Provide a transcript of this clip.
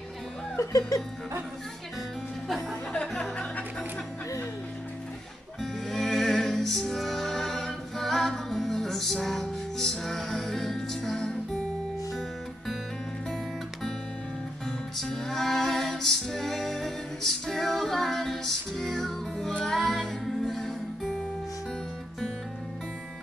There's a pub on the south side of town. Time stands still, while it's still wide round.